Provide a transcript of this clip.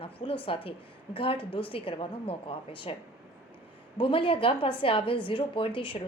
ફૂલો સાથે ગાઢ દોસ્તી કરવાનો મોકો આપે છે. ભૂમલિયા ગામ પાસે આવેલ ઝીરો પોઈન્ટથી શરૂ.